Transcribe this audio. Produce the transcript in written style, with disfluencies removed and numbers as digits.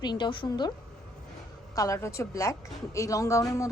প্রিন্টটাও সুন্দর, কালারটা হচ্ছে ব্ল্যাক। এই লং গাউনের মধ্যে।